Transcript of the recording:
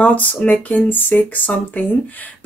Mouth making sick something.